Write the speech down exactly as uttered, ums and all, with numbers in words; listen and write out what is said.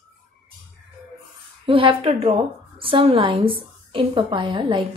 You have to draw some lines in papaya like